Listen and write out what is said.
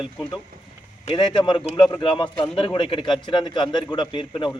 తెలుపుకుంటూ, ఏదైతే మన గుమ్లాపూర్ గ్రామస్తులు అందరూ కూడా ఇక్కడికి వచ్చినందుకు అందరికీ కూడా పేరు పైన.